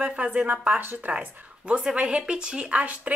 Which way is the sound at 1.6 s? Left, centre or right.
Centre.